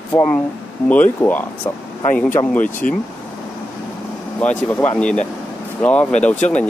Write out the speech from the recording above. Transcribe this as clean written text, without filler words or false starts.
Form mới của 2019. Và anh chị và các bạn nhìn này, nó về đầu trước này.